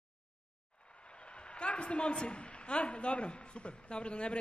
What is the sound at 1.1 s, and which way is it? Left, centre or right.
A woman's voice, left.